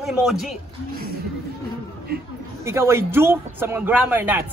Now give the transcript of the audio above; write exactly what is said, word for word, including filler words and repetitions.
Emoji. Ikaw ay Jew sa mga grammar nuts.